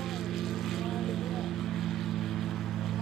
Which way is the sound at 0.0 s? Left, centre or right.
Centre.